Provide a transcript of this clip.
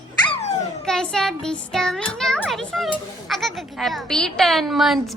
कशा दिसतो मी नऊवारी साडी? अगं. Happy 10 months.